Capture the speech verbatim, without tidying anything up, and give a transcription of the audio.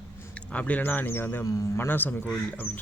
அப்படி இல்லைன்னா நீங்கள் வந்து மன்னார்சாமி கோவில் அப்படின்னு.